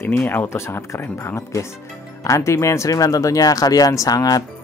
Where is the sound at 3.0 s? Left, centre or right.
Left.